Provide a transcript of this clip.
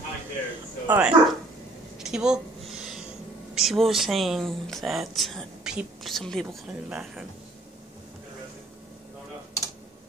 Alright. People were saying that some people come in the bathroom.